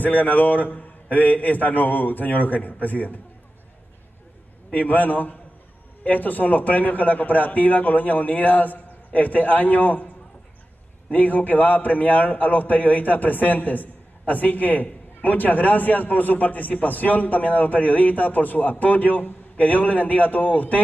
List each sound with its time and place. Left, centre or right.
0.0 s a man's voice: left
4.7 s a man's voice: left